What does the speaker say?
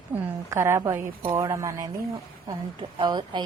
ఖరాబ్ అయిపోవడం అనేది.